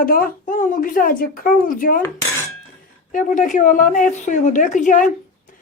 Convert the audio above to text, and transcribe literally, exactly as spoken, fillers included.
Da unumu güzelce kavuracağım. Ve buradaki olan et suyumu dökeceğim.